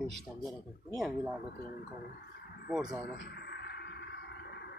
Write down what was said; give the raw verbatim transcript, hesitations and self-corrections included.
Isten, gyerekek, milyen világot élünk amúgy? Borzalmas.